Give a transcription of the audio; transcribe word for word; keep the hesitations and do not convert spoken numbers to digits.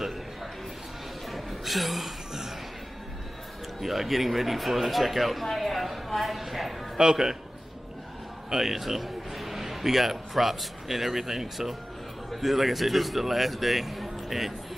So we are getting ready for the checkout. Okay. Oh yeah, so we got props and everything. So like I said, this is the last day, and.